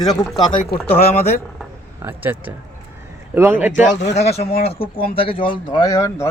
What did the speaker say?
এটা খুব তাড়াতাড়ি করতে হয় আমাদের। আচ্ছা আচ্ছা। এবং এটা জল ধরে থাকার সম্ভাবনা খুব কম থাকে, জল ধরে।